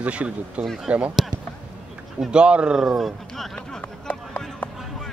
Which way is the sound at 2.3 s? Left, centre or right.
Right.